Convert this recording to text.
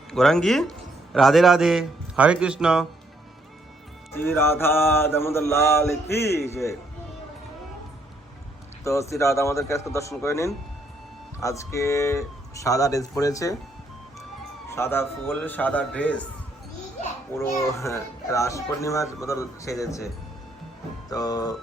গৌরাঙ্গি রাধে রাধে, হরে কৃষ্ণ। শ্রী রাধা দামোদর লাল কি জয়। তো শ্রী রাধা আমাদেরকে আজকে দর্শন করে নিন। আজকে সাদা ড্রেস পরেছে, সাদা ফুল সাদা ড্রেস, পুরো রাস পূর্ণিমার মতো সেজেছে। তো।